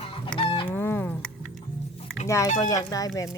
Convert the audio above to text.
ยายก็อยากได้แบบนี้